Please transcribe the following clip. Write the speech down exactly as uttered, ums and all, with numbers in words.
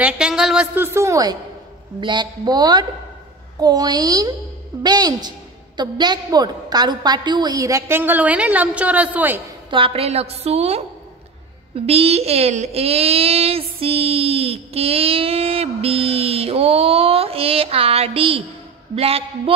Rectangle વસ્તુ શું હોય? Blackboard, coin, bench. તો બ્લેકબોર્ડ, કાળું પાટિયું હોય, એ રેક્ટેંગલ હોય ને, લંબચોરસ હોય. તો આપણે લખશું B L A C K B O A R D, blackboard.